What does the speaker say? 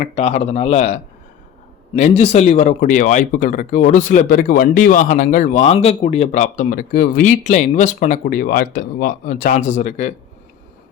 ஆகிறதுனால நெஞ்சு சளி வரக்கூடிய வாய்ப்புகள் இருக்குது. ஒரு சில பேருக்கு வண்டி வாகனங்கள் வாங்கக்கூடிய பிராப்தம் இருக்குது. வீட்டில் இன்வெஸ்ட் பண்ணக்கூடிய சான்சஸ் இருக்குது.